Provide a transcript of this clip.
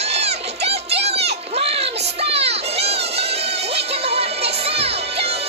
Don't do it! Mom, stop! No, Mom! We can work this out! Don't